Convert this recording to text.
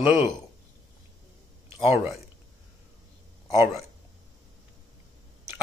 Love. All right. All right.